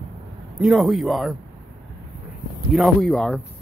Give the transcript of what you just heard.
You know who you are. You know who you are.